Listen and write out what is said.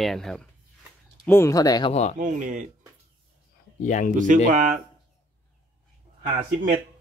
ม่นครับ มุ้งเท่าใดครับพ่อ มุ้งนี่ อย่างดี รู้สึกว่า 50 เมตร